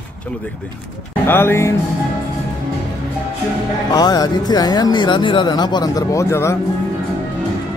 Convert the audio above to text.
چلو دیکھدے ہاں۔ ہالین آ جی، ایتھے آئے آ، ہنیرا ہنیرا رہنا پر اندر بہت زیادہ۔